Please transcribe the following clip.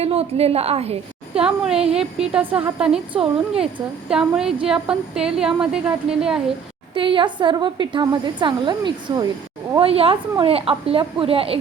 ओतलेलं आहे. त्यामुळे हे पीठ असं हाताने चोळून घ्यायचं. त्यामुळे जे आपण तेल यामध्ये घातलेले आहे ते या सर्व पिठामध्ये चांगलं मिक्स होईल व याचमुळे आपल्या पुऱ्या.